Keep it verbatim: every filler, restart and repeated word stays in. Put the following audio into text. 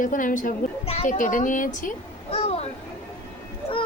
দেখুন, আমি সবগুলোকে কেটে নিয়েছি।